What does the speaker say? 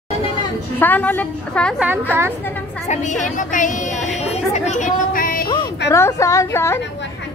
Saan ulit? Saan, saan, saan? Sabihin mo kay Rose, saan, saan?